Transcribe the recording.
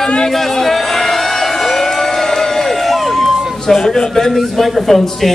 So we're going to bend these microphone stands.